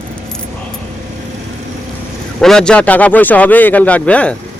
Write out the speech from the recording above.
ওনার যা টাকা পয়সা হবে এখানে রাখবে, হ্যাঁ।